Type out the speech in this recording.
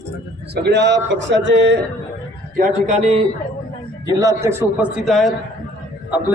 सगळ्या पक्षाचे या ठिकाणी जिल्हाध्यक्ष उपस्थित आहेत. आपले.